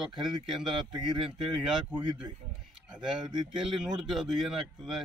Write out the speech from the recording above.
ಖರೀದಿ ಕೇಂದ್ರ ತೆಗೀರಿ ಅಂತೇಳಿ ಹೇಳಕ್ ಹೋಗಿದ್ವಿ. ಅದೇ ರೀತಿಯಲ್ಲಿ ನೋಡ್ತೀವಿ ಅದು ಏನಾಗ್ತದೆ.